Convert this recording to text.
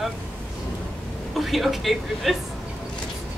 We'll be okay through this.